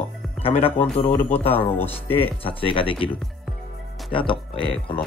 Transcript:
カメラコントロールボタンを押して撮影ができる。で、あと、この